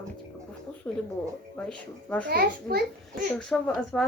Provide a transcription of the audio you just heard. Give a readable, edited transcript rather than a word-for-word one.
типу, по вкусу, либо вашу. Якщо з вас.